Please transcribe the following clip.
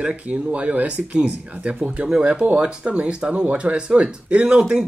Aqui no iOS 15, até porque o meu Apple Watch também está no WatchOS 8. Ele não tem